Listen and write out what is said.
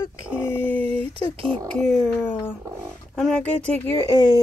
Okay, it's okay, girl. I'm not gonna take your egg.